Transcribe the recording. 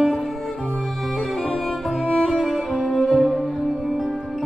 (no speech)